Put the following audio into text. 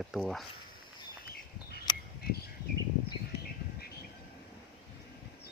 ตัว